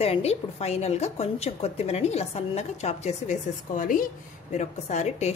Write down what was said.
అండి. ఇప్పుడు ఫైనల్గా కొంచెం కొత్తిమీరని ఇలా సన్నగా చాప్ చేసి వేసేసుకోవాలి. మీరు ఒక్కసారి టేస్ట్.